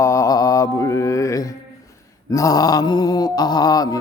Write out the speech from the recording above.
나무.